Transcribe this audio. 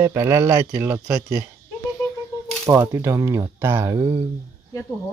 Phải lại lại chỉ lọt ra chị bỏ từ đâu nhỏ ta ư.